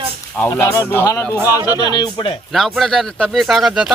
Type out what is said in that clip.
તારો ડોહાનો ડોહો આવશે તો નહીં ઉપડે. ના ઉપડે તો તમે કાકા જતા.